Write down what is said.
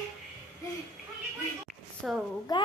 So guys.